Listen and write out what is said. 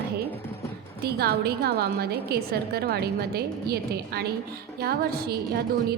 आहे ती गावडी गावामध्ये केसरकरवाडीमध्ये येते आणि यावर्षी या दोन्ही.